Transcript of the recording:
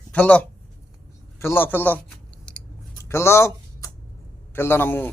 Fail দাও, fail দাও, fail দাও, ফেল দাও, ফেল দাও নামু।